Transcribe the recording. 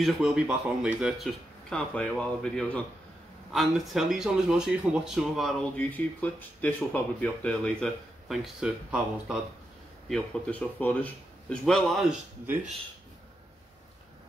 Music will be back on later, just can't play it while the video's on. And the telly's on as well, so you can watch some of our old YouTube clips. This will probably be up there later, thanks to Pavel's dad. He'll put this up for us. As well as this.